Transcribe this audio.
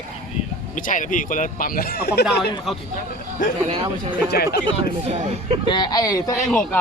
ไม่ใช่นะพี่คนละปั๊มนะ เอาปั๊มดาวยังเข้าถึง ไม่ใช่แล้วไม่ใช่ ไม่ใช่ ไม่ใช่ แต่ไอ้ZX6